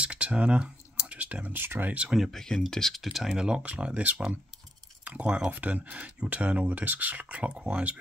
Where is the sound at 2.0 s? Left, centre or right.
Centre.